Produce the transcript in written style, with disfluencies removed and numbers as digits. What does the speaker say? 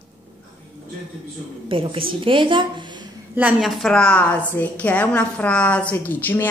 Spero che si veda la mia frase, che è una frase di Jimi.